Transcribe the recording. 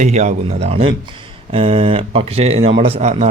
ആകുന്നതാണ്. പക്ഷേ നമ്മുടെ